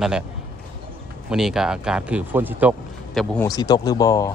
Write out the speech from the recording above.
ນັ້ນແຫຼະ. ມື້ນີ້ກໍອາກາດຄືຝົນຊິຕົກ ແຕ່ບໍ່ຮູ້ຊິຕົກຫຼືບໍ່.